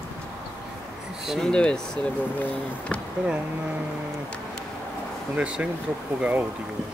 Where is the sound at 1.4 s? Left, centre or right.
Centre.